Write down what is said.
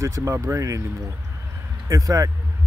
Into my brain anymore. In fact,